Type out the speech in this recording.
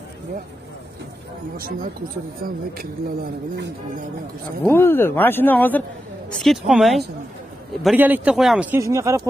Mashina ko'rsatsam, kirlari bilan ulardan ko'rsatib. Bo'ldi. Mana shundan hozir siz ketib qolmang. Birgalikda qo'yamiz. Keyin shunga qarab.